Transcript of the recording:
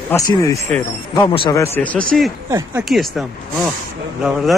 Así me dijeron. Vamos a ver si es así. Aquí estamos. Oh, la verdad.